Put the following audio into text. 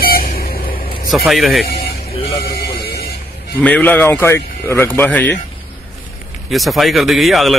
सफाई रहे। मेवला गांव का एक रकबा है ये सफाई कर दी गई है, आग।